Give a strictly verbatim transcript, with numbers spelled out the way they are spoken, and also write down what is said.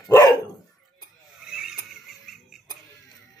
(no speech)